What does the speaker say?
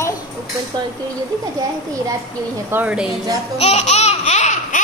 ઉપર કીડીઓ દીધા જાય તો એ રાત કેવી હે કરડે.